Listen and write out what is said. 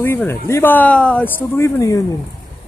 Believe in it. Liba! I still believe in the Union.